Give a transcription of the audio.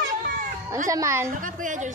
Unsa man? Look at Kuya George.